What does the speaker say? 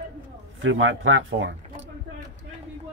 through my platform.